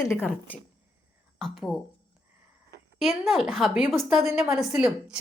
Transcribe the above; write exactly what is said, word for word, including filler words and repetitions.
Correct. അപ്പോൾ എന്നാൽ ഹബീബ് ഉസ്താദിന്റെ മനസ്സിലും.